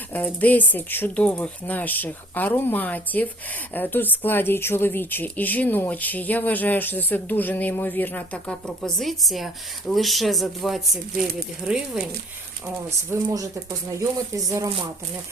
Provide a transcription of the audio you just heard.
10 чудових наших ароматів. Тут в складі і чоловічі, і жіночі. Я вважаю, що це дуже неймовірна така пропозиція. Лише за 29 гривень. Ось, ви можете познайомитись з ароматами.